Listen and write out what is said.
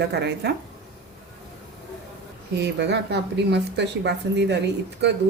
करायचा. हे बघा, आता आपली मस्त अशी बासुंदी झाली. इतकं दूध.